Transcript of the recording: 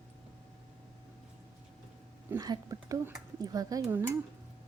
ಹಾಕಿಬಿಟ್ಟು ಇವಾಗ ಇವನ್ನ.